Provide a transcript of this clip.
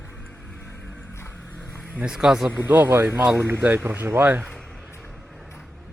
Низька забудова і мало людей проживає.